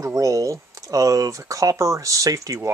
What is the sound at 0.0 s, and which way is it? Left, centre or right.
Speech, right.